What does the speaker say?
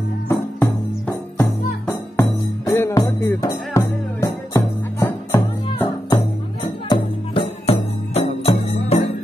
ये ना।